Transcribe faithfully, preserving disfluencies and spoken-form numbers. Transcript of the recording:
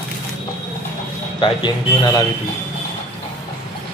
काय पेन घेऊन आला मी तू?